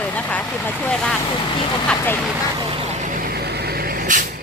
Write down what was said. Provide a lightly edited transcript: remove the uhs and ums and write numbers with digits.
เลยนะคะ ที่มาช่วยลากขึ้นพี่คนขับใจดีมากเลยค่ะ